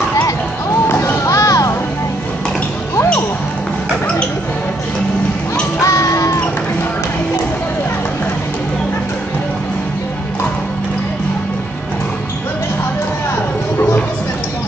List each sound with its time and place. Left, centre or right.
0.8 s a sound: left
1.2 s music: left
5.8 s music: left